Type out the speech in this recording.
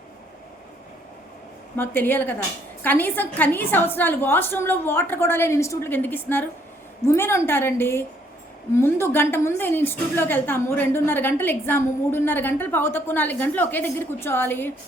మాకు తెలియాలి కదా. కనీసం కనీస అవసరాలు, వాష్రూమ్లో వాటర్ కూడా లేని ఇన్స్టిట్యూట్లకు ఎందుకు ఇస్తున్నారు? ఉమెన్ ఉంటారండి. ముందు గంట ముందు ఇన్స్టిట్యూట్లోకి వెళ్తాము, 2.5 గంటలు ఎగ్జాము, 3.5 గంటలు, పావు తక్కువ 4 గంటలు ఒకే దగ్గర కూర్చోవాలి.